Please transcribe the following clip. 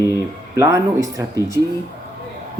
Plano, strategy.